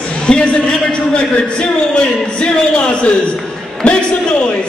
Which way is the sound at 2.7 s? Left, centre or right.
Left.